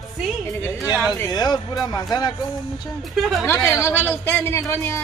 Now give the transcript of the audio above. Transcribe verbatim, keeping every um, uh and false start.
Sí. El Y en los videos pura manzana, ¿cómo, mucha? No, pero no solo ustedes, miren, Ronnie.